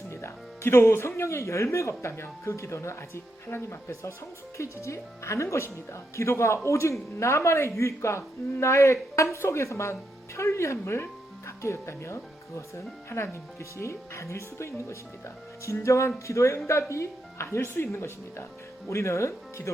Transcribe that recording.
기도 후 성령의 열매가 없다면 그 기도는 아직 하나님 앞에서 성숙해지지 않은 것입니다. 기도가 오직 나만의 유익과 나의 삶 속에서만 편리함을 갖게 되었다면 그것은 하나님 뜻이 아닐 수도 있는 것입니다. 진정한 기도의 응답이 아닐 수 있는 것입니다. 우리는 기도